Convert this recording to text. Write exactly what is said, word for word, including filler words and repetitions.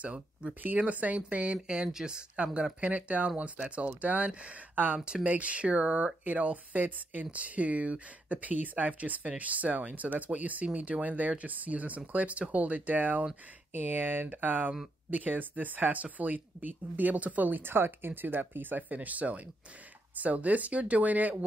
So repeating the same thing, and just I'm gonna pin it down once that's all done, um, to make sure it all fits into the piece I've just finished sewing. So that's what you see me doing there, just using some clips to hold it down, and um, because this has to fully be, be able to fully tuck into that piece I finished sewing. So this, you're doing it